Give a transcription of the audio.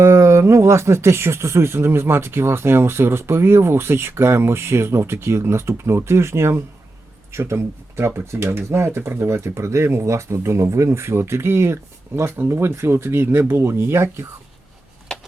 Ну, власне, те, що стосується нумізматики, власне, я вам все розповів. Все чекаємо ще знов-таки наступного тижня. Що там трапиться, я не знаю. Тепер давайте перейдемо, власне, до новин філателії. Власне, новин філателії не було ніяких.